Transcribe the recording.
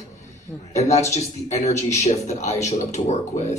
And that's just the energy shift that I showed up to work with.